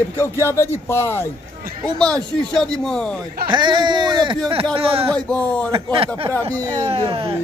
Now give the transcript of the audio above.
Porque o quiabo é de pai, o machixe é de mãe. Segura, filho, Caruaru vai embora, corta pra mim, meu filho.